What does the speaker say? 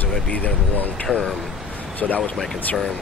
Going to be there the long term. So that was my concern.